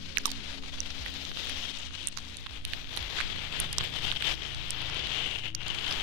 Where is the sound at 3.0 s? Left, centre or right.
Left.